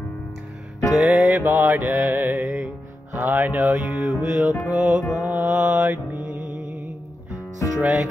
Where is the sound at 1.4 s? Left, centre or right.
Right.